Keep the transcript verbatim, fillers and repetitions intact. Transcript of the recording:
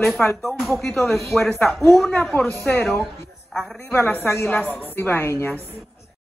Le faltó un poquito de fuerza. Una por cero. Arriba las Águilas Cibaeñas.